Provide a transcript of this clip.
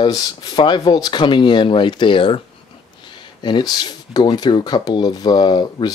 Has 5 volts coming in right there, and it's going through a couple of